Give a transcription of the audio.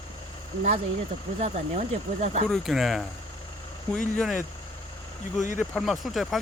나도 이래도 부자다. 내 혼자 부자다. 그렇게네. 그 1년에 이거 이래 팔마 숫자에 팔.